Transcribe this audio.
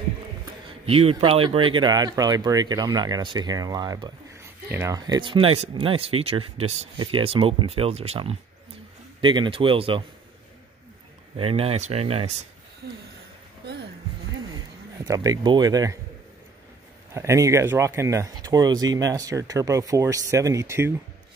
You would probably break it, or I'd probably break it. I'm not going to sit here and lie, but you know, it's nice, nice feature. Just if you had some open fields or something. Digging the twills though. Very nice, very nice. That's a big boy there. Any of you guys rocking the Toro Z Master Turbo 472?